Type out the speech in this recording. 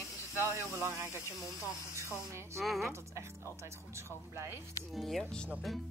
Is het wel heel belangrijk dat je mond dan goed schoon is. En dat het echt altijd goed schoon blijft. Ja, snap ik.